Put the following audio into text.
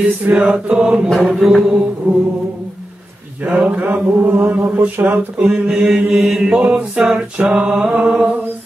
Святому Духу, яка була на початку, і нині, і повсякчас.